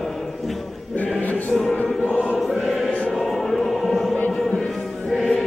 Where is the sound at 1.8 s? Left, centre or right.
Left.